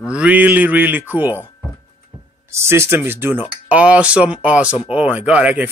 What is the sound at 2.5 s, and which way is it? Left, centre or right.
Speech, right.